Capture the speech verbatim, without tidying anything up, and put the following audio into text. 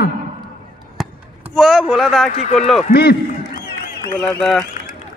ও ভোলাদা কি করলো? মিস। ভোলাদা।